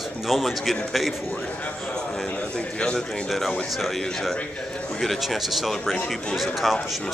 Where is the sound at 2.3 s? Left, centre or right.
Left.